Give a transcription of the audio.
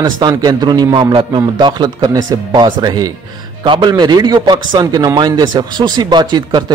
अफगानिस्तान के अंदरूनी मामलात में मुदाखलत करने से बाज रहे। काबुल में रेडियो पाकिस्तान के नुमाइंदे से खुसूसी बातचीत करते।